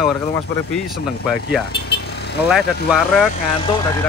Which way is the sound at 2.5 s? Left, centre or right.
Centre.